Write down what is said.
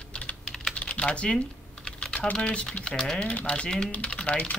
Margin top을 10픽셀, margin right.